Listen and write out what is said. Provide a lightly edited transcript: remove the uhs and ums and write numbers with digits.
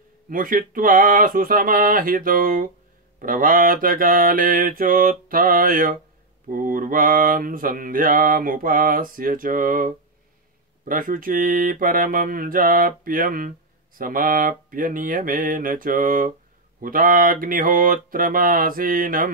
मुषित्वा सुसमाहितौ। प्रभातकाले चोत्थाय पूर्वां सन्ध्यामुपास्य च। प्रशुचि परमं जाप्यं समाप्य नियमेन च। हुताग्निहोत्रमासीनं।